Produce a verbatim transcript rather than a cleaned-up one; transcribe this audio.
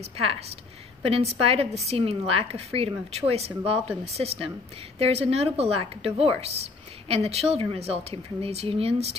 Passed, but in spite of the seeming lack of freedom of choice involved in the system, there is a notable lack of divorce, and the children resulting from these unions.